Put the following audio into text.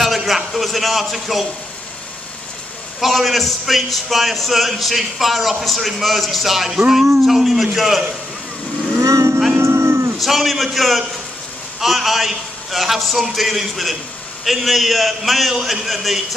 Telegraph, there was an article following a speech by a certain chief fire officer in Merseyside. His name's Tony McGurk. And Tony McGurk, I have some dealings with him. In the Mail and the